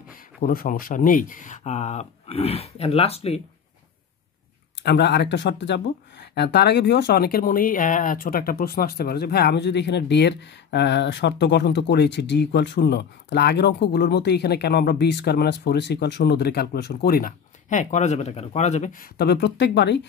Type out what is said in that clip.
কোনো সমস্যা নেই। অ্যান্ড লাস্টলি আমরা আরেকটা শর্তে যাব। তার আগে ভিউয়ার্স, অনেকের মনেই ছোট একটা প্রশ্ন আসতে পারে যে ভাই, আমি যদি এখানে ডি এর শর্ত গঠন তো করেছি, ডি ইকুয়াল 0, তাহলে আগের অঙ্কগুলোর মতো এখানে কেন আমরা B square minus four AC equal 0 ধরে ক্যালকুলেশন করি না? হ্যাঁ, করা যাবে না কেন, করা যাবে। তবে প্রত্যেকবারই